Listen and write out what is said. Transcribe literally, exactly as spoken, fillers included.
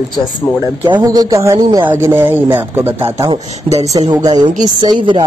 दिलचस्प मोड़। अब क्या होगा कहानी में आगे नया, ये मैं आपको बताता हूँ। दरअसल होगा यूं कि सई विराट।